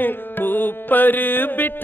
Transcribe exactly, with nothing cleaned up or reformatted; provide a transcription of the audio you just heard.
ऊपर।